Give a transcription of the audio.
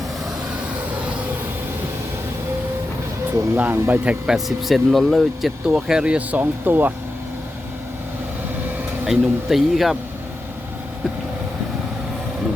ช่วงล่างไบแท็ก 80 เซน roller 7 ตัว carrier 2 ตัว ไอ้หนุ่มตีครับ หนุ่ม